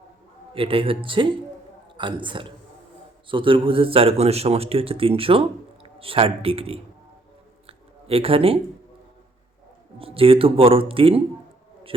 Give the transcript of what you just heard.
এটাই হচ্ছে আনসার। চতুর্ভুজের চার কোণের সমষ্টি হচ্ছে 360 ডিগ্রি। এখানে যেহেতু বড় 3।